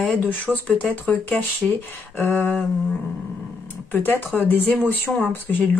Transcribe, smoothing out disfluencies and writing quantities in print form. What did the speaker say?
De choses peut-être cachées, peut-être des émotions, hein, parce que j'ai de